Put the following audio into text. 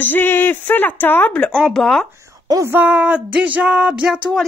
J'ai fait la table en bas. On va déjà bientôt aller.